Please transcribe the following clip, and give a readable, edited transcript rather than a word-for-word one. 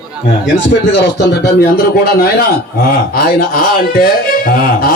Inspector గారు వస్తుండట. మీ అందరూ కూడా నాయన ఆయన ఆ అంటే ఆ.